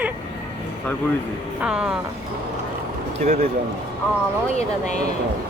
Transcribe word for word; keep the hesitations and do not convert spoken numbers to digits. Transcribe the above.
잘 보이지? 어. 기대되지 않나? 어, 너무 기대돼.